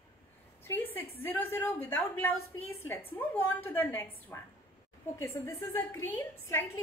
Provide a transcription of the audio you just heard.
3600 without blouse piece. Let's move on to the next one. Okay, so this is a green, slightly